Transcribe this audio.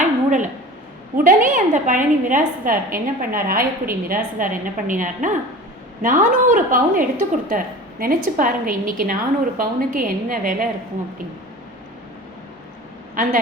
மூடலை. உடனே அந்த பழனி மிராசுதார் என்ன பண்ணார், ஆயக்குடி மிராசுதார் என்ன பண்ணினார்னா 400 பவுன் எடுத்து கொடுத்தார். நினச்சி பாருங்க, இன்னைக்கு 400 பவுனுக்கு என்ன விலை இருக்கும் அப்படின்னு. அந்த